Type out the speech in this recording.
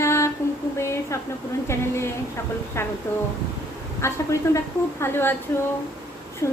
কুমকুমের স্বপ্নপূরণ চ্যানেলে সকলকে স্বাগত। আশা করি তোমরা খুব ভালো আছো।